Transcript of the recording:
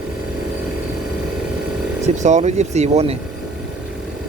12 หรือ 24 โวลต์นี่